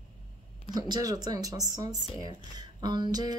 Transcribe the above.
Déjà, j'entends une chanson, c'est Angel.